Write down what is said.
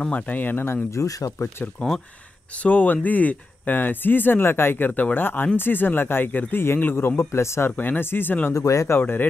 மாட்டேன். ஏன்னா நாங்கள் ஜூஸ் ஷாப் வச்சுருக்கோம். ஸோ வந்து சீசனில் காய்க்கிறத விட அன்சீசனில் காய்க்கிறது எங்களுக்கு ரொம்ப ப்ளஸ்ஸாக இருக்கும். ஏன்னா சீசனில் வந்து கொய்யாக்காவோட ரேட்